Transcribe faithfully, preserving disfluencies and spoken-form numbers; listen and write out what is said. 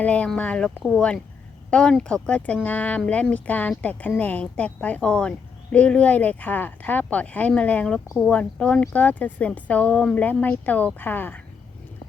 ลงมารบกวน ต้นเขาก็จะงามและมีการแตกแขนงแตกใบอ่อนเรื่อยๆเลยค่ะ ถ้าปล่อยให้แมลงรบกวน ต้นก็จะเสื่อมโทรมและไม่โตค่ะ